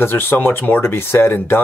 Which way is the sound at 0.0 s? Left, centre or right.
Left.